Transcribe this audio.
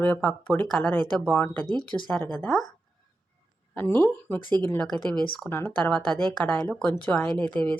కరివేపాకు పొడి కలర్ అయితే బాగుంటుంది. చూసారు కదా, అన్నీ మిక్సీ గిన్నెలోకి అయితే వేసుకున్నాను. తర్వాత అదే కడాయిలో కొంచెం ఆయిల్ అయితే.